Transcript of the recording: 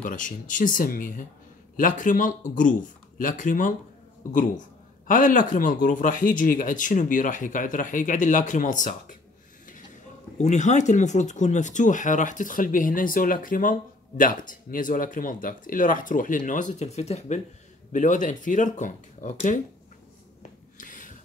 Depression شو نسميها؟ Lacrimal groove. Lacrimal groove. هذا ال lacrimal groove راح يجي يقعد شنو بيه؟ راح يقعد ال lacrimal sac، ونهاية المفروض تكون مفتوحة، راح تدخل بها nasolacrimal duct، nasolacrimal duct اللي راح تروح لل nose وتنفتح below the inferior concha، okay.